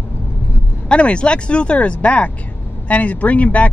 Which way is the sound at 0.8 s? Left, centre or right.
Left.